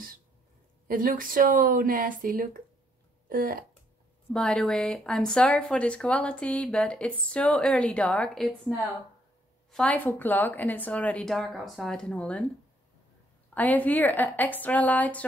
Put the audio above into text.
It looks so nasty, look. Ugh. By the way, I'm sorry for this quality, but it's so early dark. It's now 5 o'clock and it's already dark outside in Holland. I have here an extra light.